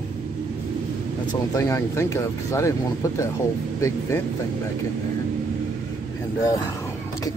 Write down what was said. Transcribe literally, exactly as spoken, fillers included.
That's the only thing I can think of, because I didn't want to put that whole big vent thing back in there. And uh, kick